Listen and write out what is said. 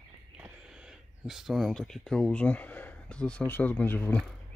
I stoją takie kałuże. To cały czas będzie woda.